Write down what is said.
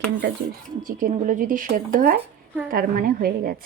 চিকেনগুলো যদি সেদ্ধ হয় তার মানে হয়ে গেছে।